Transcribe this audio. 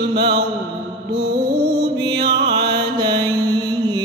المغضوب عليهم.